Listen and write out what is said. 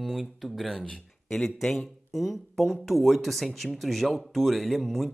Muito grande. Ele tem 1,8 centímetros de altura, ele é muito